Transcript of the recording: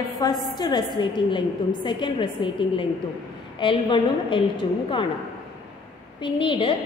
First resonating ലെങ്ത്തും second resonating ലെങ്ത്തും L1ഉം L2ഉം കാണാം. പിന്നീട്.